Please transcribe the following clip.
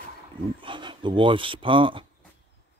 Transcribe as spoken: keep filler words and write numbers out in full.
The wife's part.